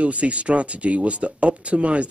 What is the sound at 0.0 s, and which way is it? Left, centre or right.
Speech, right.